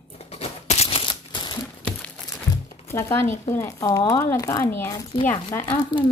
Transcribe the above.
แล้วก็อันนี้คืออะไร อ๋อ แล้วก็อันเนี้ยที่อยากได้ อ้าวมัน